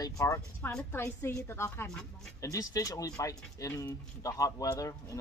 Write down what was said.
Park. ឆ្មានេះត្រីស៊ីទៅដល់ខែប៉ុន្មានបង And these fish only bite in the hot weather. In